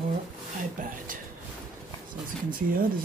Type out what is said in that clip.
Our iPad. So as you can see here, this